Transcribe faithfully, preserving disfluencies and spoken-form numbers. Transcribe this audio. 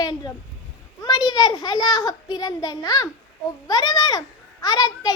வேண்டும். மனிதர்களாக பிறந்த நாம் ஒவ்வொருவரும் அறத்தை.